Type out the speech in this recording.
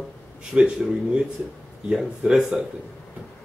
швидше руйнується, як з ресайклінгом.